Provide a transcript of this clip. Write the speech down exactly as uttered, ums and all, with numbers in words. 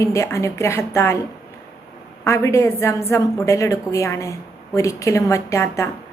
അനുഗ്രഹത്താൽ അവിടെ സംസം ഉടലെടുക്കുകയാണ്. ഒരിക്കലും വറ്റാത്ത.